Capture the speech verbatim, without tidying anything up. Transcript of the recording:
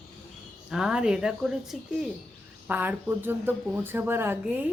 আর এরা করেছে কি, পাহাড় পর্যন্ত পৌঁছাবার আগেই।